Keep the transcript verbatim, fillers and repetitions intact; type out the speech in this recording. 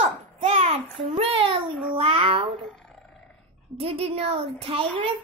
That's really loud. Did you know tigers?